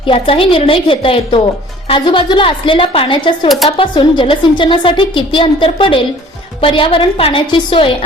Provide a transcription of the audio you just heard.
याचाही निर्णय घेता येतो. आजूबाजूला असलेल्या पाण्याच्या स्रोतापासून जलसिंचनासाठी किती अंतर पडेल, पर्यावरण, पाण्याची सोय.